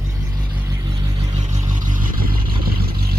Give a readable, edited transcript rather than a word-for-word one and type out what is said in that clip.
(no speech)